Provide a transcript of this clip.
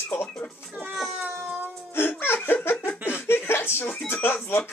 Adorable. He actually does look.